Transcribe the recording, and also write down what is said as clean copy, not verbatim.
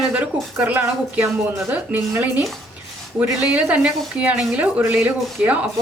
ഇതൊരു കുക്കറിലാണ് കുക്ക് ചെയ്യാൻ പോകുന്നത്. നിങ്ങളിനി ഉരുളിയിൽ തന്നെ കുക്ക് ചെയ്യുകയാണെങ്കിൽ ഉരുളിയിൽ കുക്ക് ചെയ്യാം. അപ്പോൾ